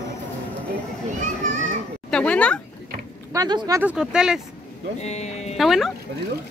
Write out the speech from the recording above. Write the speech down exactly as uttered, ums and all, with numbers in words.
¿Está bueno? ¿Cuántos, cuántos cócteles? ¿Está bueno?